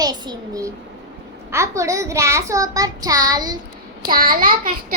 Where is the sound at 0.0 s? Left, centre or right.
Centre.